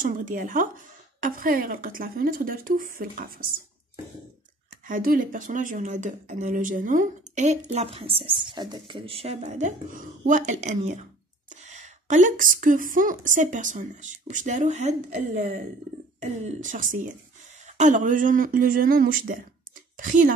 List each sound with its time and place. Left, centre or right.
0.0 s speech: right
4.8 s speech: right